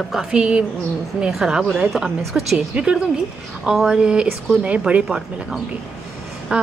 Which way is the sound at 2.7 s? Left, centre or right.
Centre.